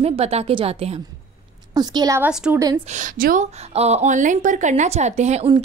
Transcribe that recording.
में बता के जाते हैं। उसके अलावा स्टूडेंट्स जो ऑनलाइन पर करना चाहते हैं उनके।